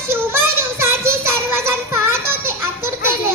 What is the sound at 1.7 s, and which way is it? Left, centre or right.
Music, right.